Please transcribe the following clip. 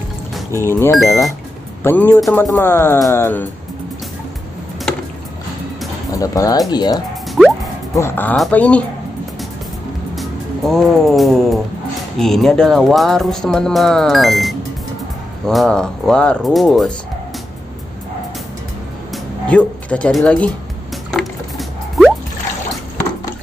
Ini adalah penyu teman-teman. Ada apa lagi ya? Wah, apa ini? Oh, ini adalah warus teman-teman. Wah, warus. Yuk kita cari lagi.